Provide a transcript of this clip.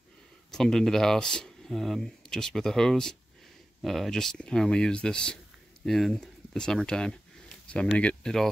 Plumbed into the house just with a hose. I only use this in the summertime. So I'm gonna get it all